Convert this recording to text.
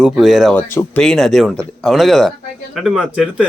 రూపు వేరవచ్చు, పెయిన్ అదే ఉంటుంది. అవునా కదా? అంటే మా చరిత్ర.